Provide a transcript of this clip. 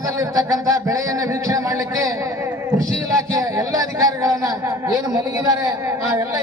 ಇರ್ತಕ್ಕಂಥ ಬೆಳೆಯನ್ನು ವೀಕ್ಷಣೆ ಮಾಡಲಿಕ್ಕೆ ಕೃಷಿ ಇಲಾಖೆಯ ಎಲ್ಲ ಅಧಿಕಾರಿಗಳನ್ನ ಏನು ಮಲಗಿದ್ದಾರೆ ಆ ಎಲ್ಲ.